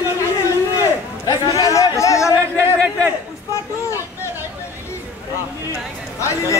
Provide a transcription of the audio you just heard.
Rashmika, wait wait wait wait. Pushpa 2.